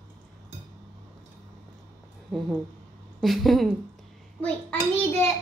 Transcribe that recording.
Wait, I need it.